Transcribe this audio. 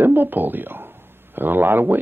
Polio in a lot of ways.